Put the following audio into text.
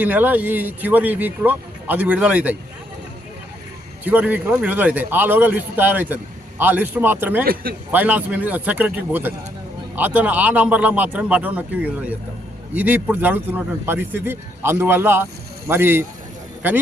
ఈ నెల ఈ చివరి వీక్లో అది విడుదలవుతాయి. చివరి వీక్లో విడుదలవుతాయి. ఆలోగా లిస్టు తయారవుతుంది. ఆ లిస్టు మాత్రమే ఫైనాన్స్ సెక్రటరీకి పోతుంది. అతను ఆ నంబర్లో మాత్రమే బటన్ నొక్కి విడుదల చేస్తాడు. ఇది ఇప్పుడు జరుగుతున్నటువంటి పరిస్థితి. అందువల్ల మరి.